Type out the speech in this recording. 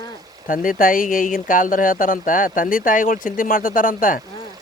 ತಂದೆ ತಾಯಿಗೆ ಈಗಿನ ಕಾಲದವ್ರು ಹೇಳ್ತಾರಂತ, ತಂದೆ ತಾಯಿಗಳು ಚಿಂತೆ ಮಾಡ್ತಿರ್ತಾರಂತ.